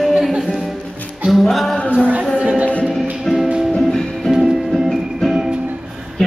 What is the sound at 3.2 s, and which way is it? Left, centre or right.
Music, centre.